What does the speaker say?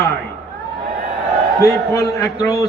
People across